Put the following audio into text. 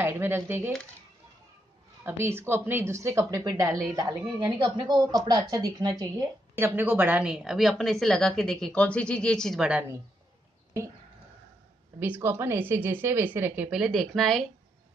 Side में रख देंगे। अभी इसको अपने दूसरे कपड़े पे डालेंगे, यानी कि अपने को वो कपड़ा अच्छा दिखना चाहिए, अपने को बढ़ानी है। अभी अपन ऐसे लगा के देखें कौन सी चीज़, ये चीज़ बढ़ानी है। अभी इसको अपन ऐसे जैसे वैसे रखे, पहले देखना है।